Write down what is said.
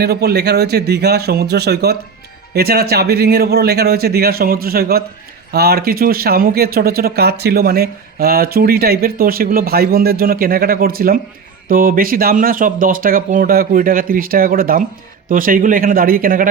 এর ওপর লেখা রয়েছে দীঘা সমুদ্র সৈকত। এছাড়া চাবি রিংয়ের ওপরও লেখা রয়েছে দীঘা সমুদ্র সৈকত। আর কিছু শামুকের ছোট ছোট কাজ ছিল, মানে চুড়ি টাইপের, তো সেগুলো ভাই বোনদের জন্য কেনাকাটা করছিলাম। তো বেশি দাম না, সব 10 টাকা, 15 টাকা, 20 টাকা, 30 টাকা করে দাম। তো সেইগুলো এখানে দাঁড়িয়ে কেনাকাটা।